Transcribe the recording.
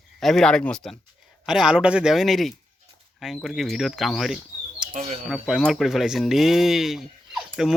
এবার আরেক মস্তান। আরে আলোটা যে দেওয়াই নেই রে, হ্যাঁ করে কি ভিডিওত কাম হয় রে, আমরা পয়মাল করে ফেলাইছেন রে। তো।